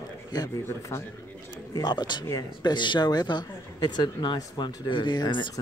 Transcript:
That'll be a bit of fun. Yeah. Love it. Yeah. Best show ever. It's a nice one to do. It is. And it's